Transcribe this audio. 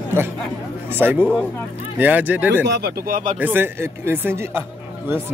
Saibu ni aje Deden? Tuko hapa, tuko hapa. SNG, ah.